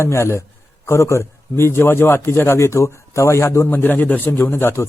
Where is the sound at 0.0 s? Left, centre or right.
Left.